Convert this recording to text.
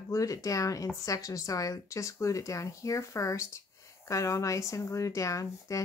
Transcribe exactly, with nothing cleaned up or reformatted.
Glued it down in sections, so I just glued it down here first, got it all nice and glued down, then